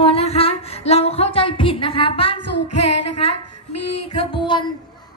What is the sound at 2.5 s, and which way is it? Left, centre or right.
Female singing, left.